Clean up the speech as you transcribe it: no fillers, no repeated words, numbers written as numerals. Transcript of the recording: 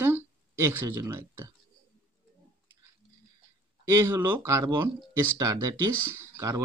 X এর জন্য একটা। এ হলো carbon star, that is carbon.